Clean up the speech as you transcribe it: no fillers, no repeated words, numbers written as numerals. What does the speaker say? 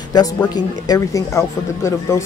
That's working everything out for the good of those.